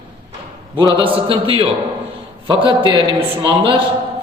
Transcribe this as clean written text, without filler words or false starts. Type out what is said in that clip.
Burada sıkıntı yok. Fakat değerli Müslümanlar,